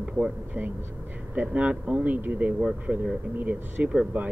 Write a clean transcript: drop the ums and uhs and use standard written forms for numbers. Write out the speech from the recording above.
Important things, that not only do they work for their immediate supervisor.